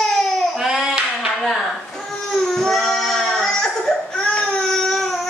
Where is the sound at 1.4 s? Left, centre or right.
Centre.